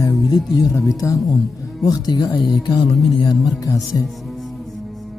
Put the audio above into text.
Naawilid iyo rabitaan uun, wakhtiga ayay kaa luminayaan markaase.